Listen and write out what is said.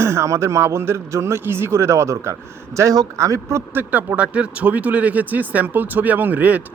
আমাদের মা বোনদের জন্য ইজি করে দেওয়া দরকার। যাই হোক, আমি প্রত্যেকটা প্রোডাক্টের ছবি তুলে রেখেছি, স্যাম্পল ছবি এবং রেট।